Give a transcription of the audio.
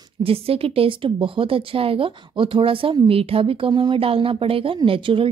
जिससे कि टेस्ट बहुत अच्छा आएगा और थोड़ा सा मीठा भी कम हमें डालना पड़ेगा, नेचुरल।